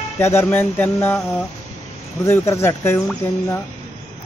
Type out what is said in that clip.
त्या दरम्यान त्यांना हृदयविकाराचा झटका येऊन त्यांना.